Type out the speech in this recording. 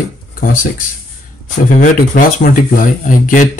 cos x. So if I were to cross multiply, I get